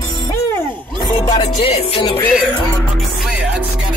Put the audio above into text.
Woo! By the jets in the bed. I'm a fucking slayer. I just gotta.